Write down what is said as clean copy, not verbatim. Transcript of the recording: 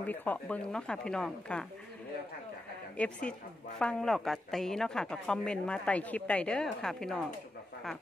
วิเคราะห์เบิ่งเนาะค่ะพี่น้องค่ะ FC ฟังแล้วก็ตีเนาะค่ะก็คอมเมนต์มาใต้คลิปได้เด้อค่ะพี่น้องค่ะ